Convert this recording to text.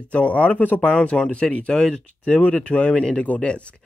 So artificial biomes around the city, so zero the terrarium indigo disc.